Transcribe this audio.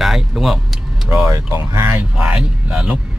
Trái đúng không? Rồi còn hai phải là lúc.